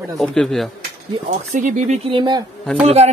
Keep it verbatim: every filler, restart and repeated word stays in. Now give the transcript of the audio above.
Okay भैया। ये oxy की बीबी क्रीम है, फुल।